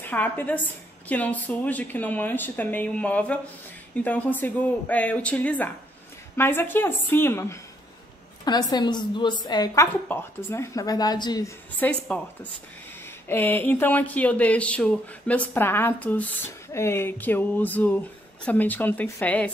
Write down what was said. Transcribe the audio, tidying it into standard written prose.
Rápidas, que não suje, que não manche também o móvel, então eu consigo utilizar. Mas aqui acima, nós temos quatro portas, né? Na verdade, seis portas. Então aqui eu deixo meus pratos, que eu uso somente quando tem festa.